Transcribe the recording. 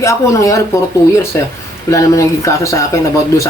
Ako nangyari for 2 years eh. Wala naman naging kaso sa akin about doon sa